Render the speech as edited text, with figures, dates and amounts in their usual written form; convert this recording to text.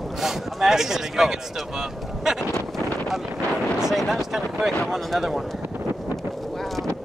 I'm asking. He's just making stuff up. I'm saying that was kind of quick. I want another one. Wow.